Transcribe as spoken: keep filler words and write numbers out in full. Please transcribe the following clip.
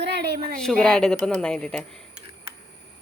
Sugar add ചെയ്തപ്പോൾ നന്നായിട്ട്.